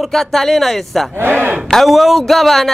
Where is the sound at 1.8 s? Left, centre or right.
Centre.